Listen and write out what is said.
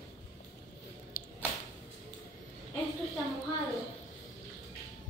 Esto está mojado.